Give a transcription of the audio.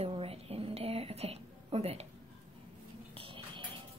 The red in there. Okay, we're good. Okay.